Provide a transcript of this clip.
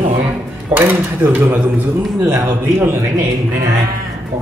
Rồi, có cái thường thường là dùng dưỡng là hợp lý hơn là đánh nền đây này.